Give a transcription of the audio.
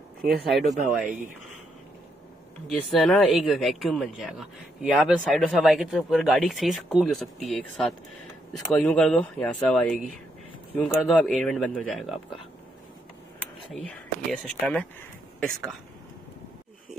ये साइडों पे हवा आएगी, जिससे ना एक वैक्यूम बन जाएगा। यहाँ पे साइडों से हवा आएगी तो पूरी गाड़ी सही से कूल हो सकती है एक साथ। इसको यूँ कर दो, यहाँ से हवा आएगी, यूँ कर दो, अब एयरवेंट बंद हो जाएगा आपका। सही है, ये सिस्टम है इसका।